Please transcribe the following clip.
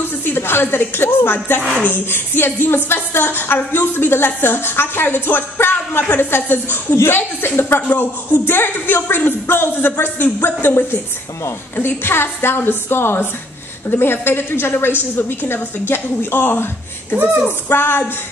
To see the colors that eclipse my destiny. See, as demons fester, I refuse to be the lesser. I carry the torch proud of my predecessors who dared to sit in the front row, who dared to feel freedom's blows as adversity whipped them with it. Come on. And they passed down the scars. And they may have faded through generations, but we can never forget who we are, because it's inscribed.